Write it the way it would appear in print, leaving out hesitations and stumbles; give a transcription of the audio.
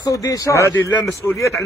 هذه لا مسؤولية.